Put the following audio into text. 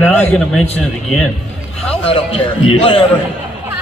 Now I'm going to mention it again. I don't care. Yeah. Whatever.